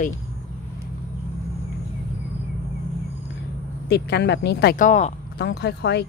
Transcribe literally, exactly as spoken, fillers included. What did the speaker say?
ติดกันแบบนี้แต่ก็ต้องค่อย